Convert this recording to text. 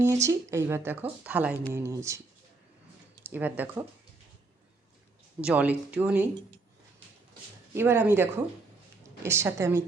নিয়েছি। এইবার দেখো থালায় নিয়ে নিয়েছি। এবার দেখো জল একটুও নেই। এবার আমি দেখো এর সাথে আমি